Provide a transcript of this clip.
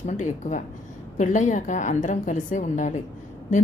ఎక్కువ. పెళ్ళయ్యాక అందరం కలిసే ఉండాలి. నేను.